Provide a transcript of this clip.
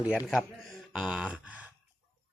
เหรียญครับ